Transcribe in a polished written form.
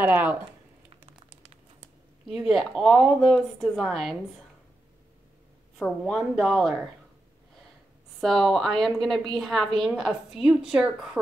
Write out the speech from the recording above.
That out. You get all those designs for $1. So I am going to be having a future